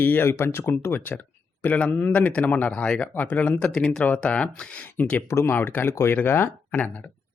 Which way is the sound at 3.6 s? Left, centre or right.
Centre.